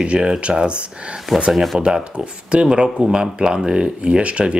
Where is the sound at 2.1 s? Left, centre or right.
Right.